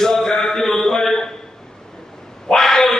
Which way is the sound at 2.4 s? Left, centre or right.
Centre.